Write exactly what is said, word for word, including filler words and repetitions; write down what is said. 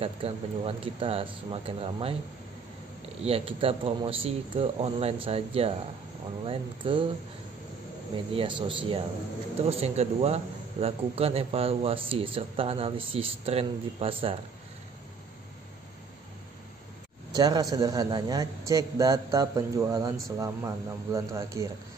Meningkatkan penjualan kita semakin ramai, ya kita promosi ke online saja, online ke media sosial. Terus yang kedua, lakukan evaluasi serta analisis tren di pasar. Cara sederhananya, cek data penjualan selama enam bulan terakhir.